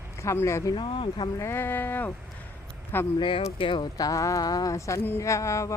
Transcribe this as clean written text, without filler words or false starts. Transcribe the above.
ค่ำแล้วพี่น้องค่ำแล้ว ค่ำแล้วแก้วตาสัญญา